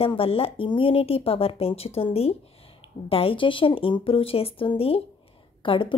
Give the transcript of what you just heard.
వల్ల immunity power పెంచుతుంది, digestion improve చేస్తుంది, కడుపు.